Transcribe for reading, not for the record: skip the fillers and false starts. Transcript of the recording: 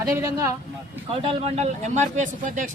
అదేవిధంగా కౌటాల మండల్ ఎంఆర్పిఎస్ ఉపాధ్యక్ష.